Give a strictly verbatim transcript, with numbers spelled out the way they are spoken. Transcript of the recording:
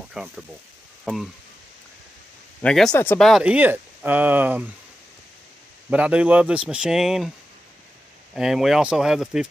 Comfortable. Um, and I guess that's about it. Um, but I do love this machine. And we also have the fifty.